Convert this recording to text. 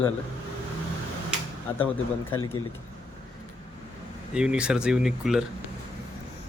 झालं. आता होते बंद खाली केले की. Unique सरचं unique cooler.